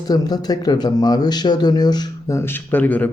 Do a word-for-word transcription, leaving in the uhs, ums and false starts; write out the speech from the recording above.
Bastığımda tekrardan mavi ışığa dönüyor. Yani ışıkları görebiliyoruz.